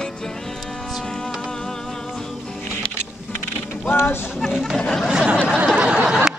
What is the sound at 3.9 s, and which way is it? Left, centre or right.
Speech, left.